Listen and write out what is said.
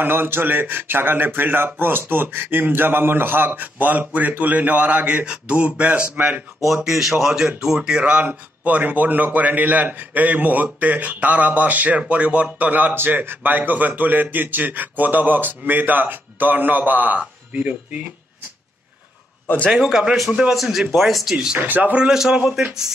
অঞ্চলে সেখানে ফিল্ডার প্রস্তুত। ইনজামামুল হক বল করে তুলে নেওয়ার আগে দু ব্যাটসম্যান অতি সহজে দুটি রান পরিপূর্ণ করে নিলেন। এই মুহূর্তে ধারাভাষ্যের পরিবর্তন আসছে, মাইক্রোফোন তুলে দিচ্ছি খোদাবক্স মেধা, ধন্যবাদ। বিরতি। যাই হোক, আপনারা শুনতে পাচ্ছেন যে ভয়েসটি জাফরুল্লাহ শরাফতের।